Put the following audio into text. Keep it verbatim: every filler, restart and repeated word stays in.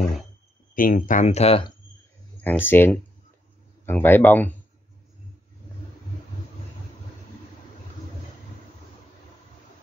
Pink Panther, hàng xịn, bằng vải bông.